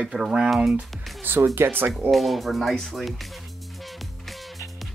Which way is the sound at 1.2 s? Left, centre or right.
Right.